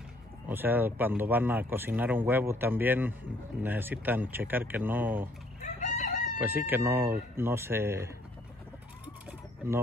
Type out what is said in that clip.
O sea, cuando van a cocinar un huevo también necesitan checar que no, pues sí, que no